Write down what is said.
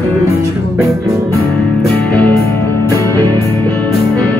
Ritual.